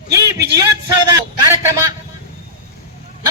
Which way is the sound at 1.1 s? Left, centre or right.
Centre.